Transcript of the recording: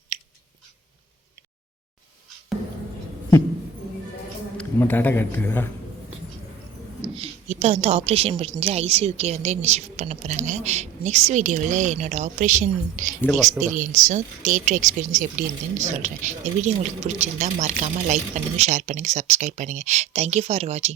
அம்மா டாட்டா காட்டுதா? இப்போ வந்து ஆப்ரேஷன் முடிஞ்சு ஐசியூக்கே வந்து என்னை ஷிஃப்ட் பண்ண போகிறாங்க. நெக்ஸ்ட் வீடியோவில் என்னோடய ஆப்ரேஷன் எக்ஸ்பீரியன்ஸும் தேட்டர் எக்ஸ்பீரியன்ஸ் எப்படி இருந்துன்னு சொல்கிறேன். இந்த வீடியோ உங்களுக்கு பிடிச்சிருந்தா மறக்காமல் லைக் பண்ணுங்கள், ஷேர் பண்ணுங்கள், சப்ஸ்கிரைப் பண்ணுங்கள். Thank you for வாட்சிங்.